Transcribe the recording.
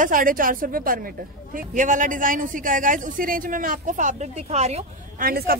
450 रुपए पर मीटर। ठीक, ये वाला डिजाइन उसी का है गाइस, उसी रेंज में मैं आपको फैब्रिक दिखा रही हूँ। एंड इसका।